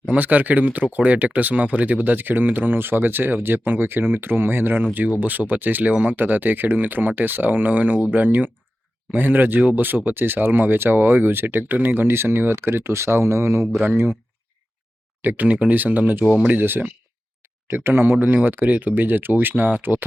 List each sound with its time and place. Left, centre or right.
0.0 s speech: right
15.2 s speech: right
15.4 s speech: right